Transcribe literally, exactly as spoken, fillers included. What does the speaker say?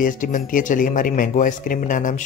Tasty बनती है। चलिए हमारी mango ice cream बनाना हम।